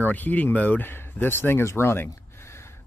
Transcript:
You're on heating mode, this thing is running.